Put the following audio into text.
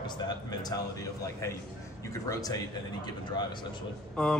That mentality of like, hey, you could rotate at any given drive, essentially.